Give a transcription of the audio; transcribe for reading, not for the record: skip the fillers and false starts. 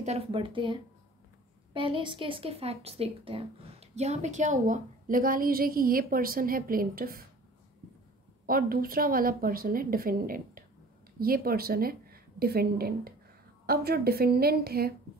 तरफ बढ़ते हैं। पहले इस केस के फैक्ट्स देखते हैं। यहाँ पे क्या हुआ, लगा लीजिए कि ये पर्सन है प्लेंटिफ और दूसरा वाला पर्सन है डिफेंडेंट। ये पर्सन है डिफेंडेंट। अब जो डिफेंडेंट है